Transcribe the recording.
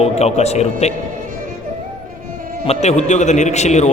ಅವಕಾಶ ಇರುತ್ತೆ. ಮತ್ತು ಉದ್ಯೋಗದ ನಿರೀಕ್ಷೆಯಲ್ಲಿರುವ.